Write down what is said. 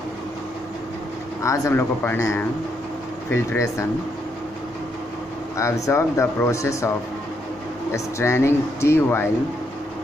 आज हम लोग को पढ़ने हैं filtration. Observe the process of straining tea while।